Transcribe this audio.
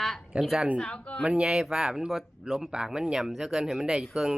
จั่งซั่น มันใหญ่ฟ้า มันบ่หลมปาก มันหย่ำซะเกิน ให้มันได้เครื่อง